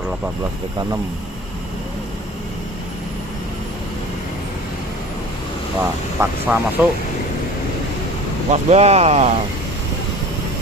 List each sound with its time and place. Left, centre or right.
5.8 s speech: centre
8.5 s speech: right